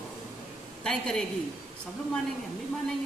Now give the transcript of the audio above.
तय करेगी, सब लोग मानेंगे, हम भी मानेंगे।